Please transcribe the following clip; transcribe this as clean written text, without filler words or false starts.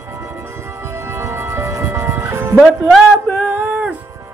But lovers.